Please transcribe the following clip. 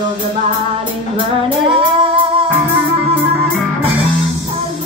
Your body burning.